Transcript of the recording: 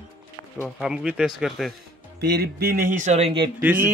तो हम भी टेस्ट करते हैं। फिर भी नहीं छोड़ेंगे।